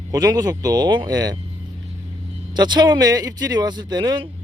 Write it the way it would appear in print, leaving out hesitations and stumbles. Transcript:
그 정도 속도. 예. 자, 처음에 입질이 왔을 때는